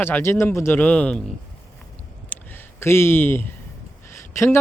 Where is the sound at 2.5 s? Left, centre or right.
Left.